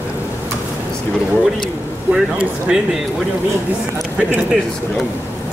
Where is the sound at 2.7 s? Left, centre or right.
Centre.